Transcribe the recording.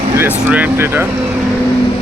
Restaurant এটা।